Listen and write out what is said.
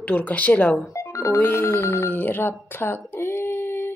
Tur ka hre lo. Awii rapthlak eee.